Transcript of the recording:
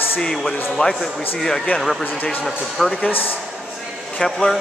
See what is likely, we see again a representation of Copernicus, Kepler.